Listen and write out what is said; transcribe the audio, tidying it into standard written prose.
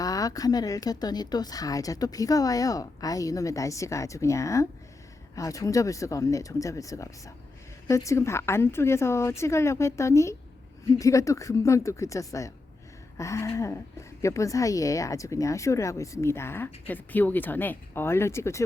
카메라를 켰더니 또 살짝 또 비가 와요. 아, 이놈의 날씨가 아주 그냥 종잡을 수가 없네. 종잡을 수가 없어. 그래서 지금 안쪽에서 찍으려고 했더니 비가 또 금방 또 그쳤어요. 아, 몇 분 사이에 아주 그냥 쇼를 하고 있습니다. 그래서 비 오기 전에 얼른 찍고.